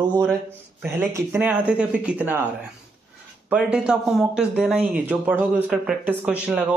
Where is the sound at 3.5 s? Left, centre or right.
Centre.